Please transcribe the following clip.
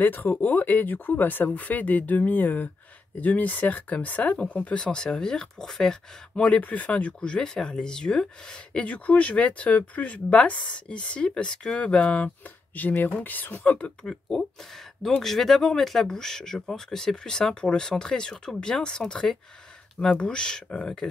Lettre O, et du coup bah, ça vous fait des demi-cercles comme ça, donc on peut s'en servir pour faire, moi les plus fins, du coup je vais faire les yeux, et du coup je vais être plus basse ici parce que ben j'ai mes ronds qui sont un peu plus hauts, donc je vais d'abord mettre la bouche, je pense que c'est plus simple pour le centrer et surtout bien centrer ma bouche, qu'elle